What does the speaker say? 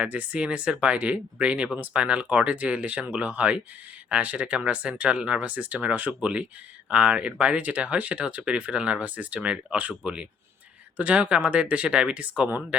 যে সিএনএস এর বাইরে ব্রেইন এবং স্পাইনাল কর্ডে যে লেশনগুলো হয়, সেটাকে আমরা সেন্ট্রাল নার্ভাস সিস্টেমের অসুখ বলি। আর এর বাইরে যেটা হয় সেটা হচ্ছে পেরিফেরাল নার্ভাস সিস্টেমের অসুখ বলি। তো যাই হোক, আমাদের দেশে ডায়াবেটিস কমন।